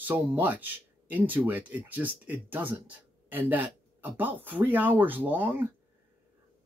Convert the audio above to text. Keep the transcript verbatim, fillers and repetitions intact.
So much into it, it just, it doesn't. And that about three hours long,